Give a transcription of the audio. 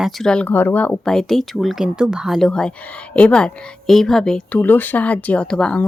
Natural ঘরোয়া উপায়তেই চুল কিন্তু ভালো হয়। এবার এইভাবে তুলোর সাহায্যে অথবা আঙুল।